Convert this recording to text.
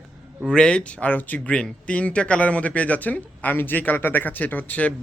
Red আর হচ্ছে green, তিনটা কালারের মধ্যে পেয়ে যাচ্ছেন। আমি যে কালারটা দেখাচ্ছি এটা হচ্ছে